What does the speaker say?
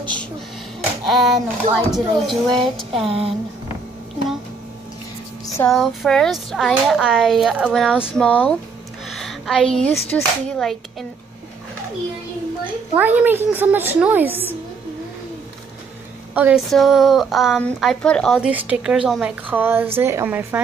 And why did I do it, and you know. So first, I when I was small, I used to see like in, why are you making so much noise? Okay, so I put all these stickers on my closet, on my front.